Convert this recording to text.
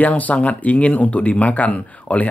Yang sangat ingin untuk dimakan oleh.